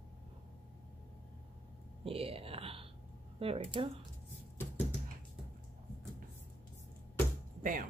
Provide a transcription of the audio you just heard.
Yeah, there we go. Bam.